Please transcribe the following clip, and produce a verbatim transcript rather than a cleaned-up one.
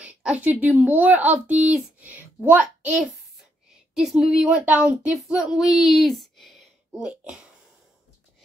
I should do more of these. What if this movie went down differently?